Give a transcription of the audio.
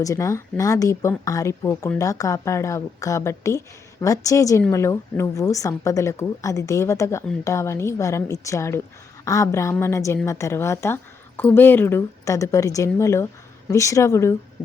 రోజున నా దీపం ఆరిపోకుండా కాపాడావు కాబట్టి వచ్చే జన్మలో నువ్వు సంపదలకు అధిదేవతగా ఉంటావని వరం ఇచ్చాడు. ఆ బ్రాహ్మణ జన్మ తర్వాత కుబేరుడు తదుపరి జన్మలో విశ్రవుడు.